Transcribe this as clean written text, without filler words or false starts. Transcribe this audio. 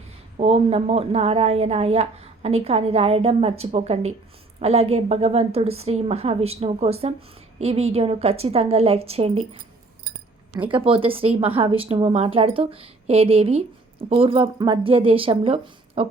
ఓం నమో నారాయణాయ అని కానీ రాయడం మర్చిపోకండి. అలాగే భగవంతుడు శ్రీ మహావిష్ణువు కోసం ఈ వీడియోను ఖచ్చితంగా లైక్ చేయండి. ఇకపోతే శ్రీ మహావిష్ణువు మాట్లాడుతూ, హే దేవి, పూర్వ మధ్య దేశంలో